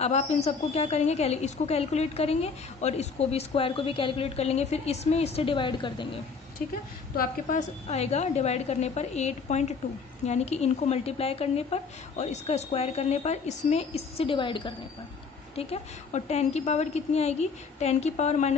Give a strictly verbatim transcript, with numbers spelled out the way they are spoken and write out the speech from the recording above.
अब आप इन सबको क्या करेंगे, इसको कैलकुलेट करेंगे और इसको भी स्क्वायर को भी कैलकुलेट कर लेंगे, फिर इसमें इससे डिवाइड कर देंगे, ठीक है। तो आपके पास आएगा डिवाइड करने पर eight point two, यानी कि इनको मल्टीप्लाई करने पर और इसका स्क्वायर करने पर, इसमें इससे डिवाइड करने पर, ठीक है। और टेन की पावर कितनी आएगी, टेन की पावर माइनस।